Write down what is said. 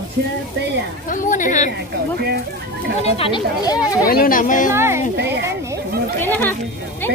Mấy lúc nào mấy.